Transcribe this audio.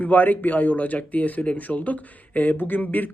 Mübarek bir ay olacak diye söylemiş olduk. Bugün bir